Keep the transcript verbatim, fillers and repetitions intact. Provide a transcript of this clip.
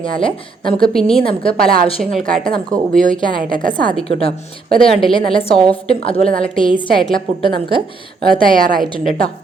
കഴിഞ്ഞാൽ നമുക്ക് പിന്നെയും നമുക്ക് പല ആവശ്യങ്ങൾക്കായിട്ട് നമുക്ക് ഉപയോഗിക്കാനായിട്ടൊക്കെ സാധിക്കും കേട്ടോ. അപ്പോൾ ഇത് കണ്ടില്ലേ, നല്ല സോഫ്റ്റും അതുപോലെ നല്ല ടേസ്റ്റ് ആയിട്ടുള്ള പുട്ട് നമുക്ക് തയ്യാറായിട്ടുണ്ട് കേട്ടോ.